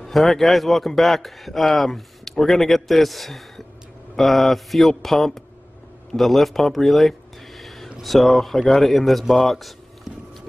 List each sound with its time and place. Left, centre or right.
0.0 s a man's voice: centre